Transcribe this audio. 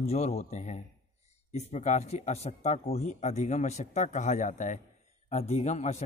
कमजोर होते हैं। इस प्रकार की अशक्तता को ही अधिगम अशक्तता कहा जाता है। अधिगम।